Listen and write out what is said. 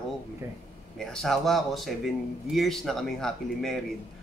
May asawa ako, 7 years na kaming happily married.